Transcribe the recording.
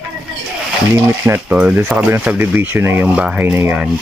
Limit na to. Doon sa kabilang subdivision na yung bahay na yan.